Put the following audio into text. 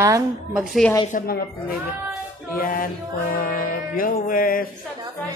Mag-say hi sa mga viewers. Yan po, viewers.